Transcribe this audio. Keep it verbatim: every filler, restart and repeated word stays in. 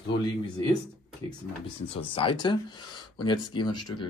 So liegen, wie sie ist. Ich lege sie mal ein bisschen zur Seite. Und jetzt gehen wir ein Stück.